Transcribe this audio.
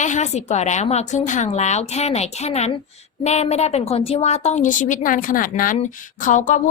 50 กว่าแล้วมาครึ่งทางแล้ว แค่ไหนแค่นั้น แม่ไม่ได้เป็นคนที่ว่าต้องยื้อชีวิตนานขนาดนั้น เขาก็พูด